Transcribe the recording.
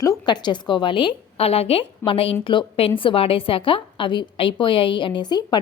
Cut చేసుకోవాలి. అలాగే మన ఇంట్లో పెన్స్ వాడేశాక అవి అయిపోయాయి అనేసి.